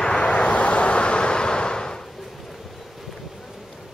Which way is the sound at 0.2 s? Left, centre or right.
Left.